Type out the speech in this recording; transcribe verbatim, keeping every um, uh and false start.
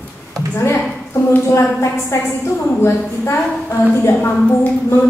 Misalnya kemunculan teks-teks itu membuat kita uh, tidak mampu.